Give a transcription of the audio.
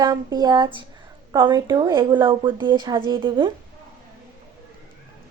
পেঁয়াজ, টমেটো এগুলো উপর দিয়ে সাজিয়ে দেবে।